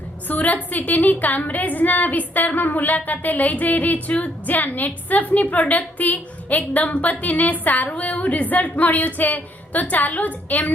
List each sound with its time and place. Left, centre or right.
0.3 s a woman's voice: left